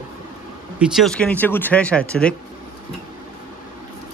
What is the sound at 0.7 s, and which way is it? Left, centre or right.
Speech, centre.